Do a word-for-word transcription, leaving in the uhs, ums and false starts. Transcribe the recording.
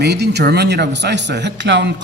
Made in Germany라고 써 있어요. Heckler.